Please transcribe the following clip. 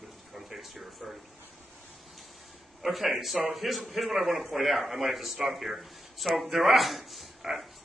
The context you're referring to. Okay, so here's what I want to point out. I might just stop here. So there are,